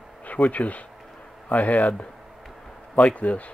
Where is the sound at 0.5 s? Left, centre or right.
Left.